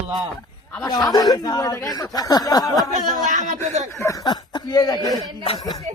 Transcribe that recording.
আমার।